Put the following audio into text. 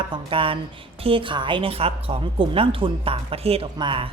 ของการเทขายนะครับของกลุ่มนักทุนต่างประเทศออกมา